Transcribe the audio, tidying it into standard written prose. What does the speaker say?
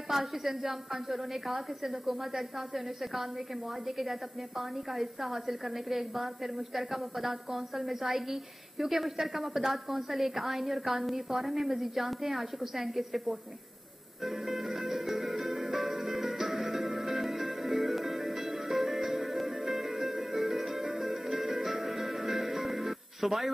पाशी सिंध जाम खान शोरो ने कहा कि सिंध हुकूमत अरसा से 1991 के मुआहदे के तहत अपने पानी का हिस्सा हासिल करने के लिए एक बार फिर मुश्तरका मफादात कौंसल में जाएगी, क्योंकि मुश्तरका मफादात कौंसल एक आईनी और कानूनी फोरम है। मज़ीद जानते हैं आशिक हुसैन की इस रिपोर्ट में। सूबाई।